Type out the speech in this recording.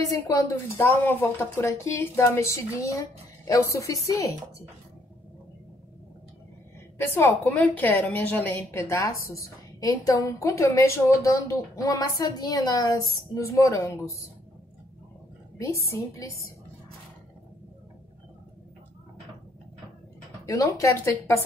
De vez em quando dá uma volta por aqui, dá uma mexidinha, é o suficiente. Pessoal, como eu quero a minha geleia em pedaços, então, enquanto eu mexo, eu vou dando uma amassadinha nos morangos. Bem simples. Eu não quero ter que passar